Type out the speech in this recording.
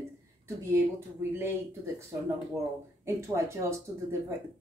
To be able to relate to the external world and to adjust to the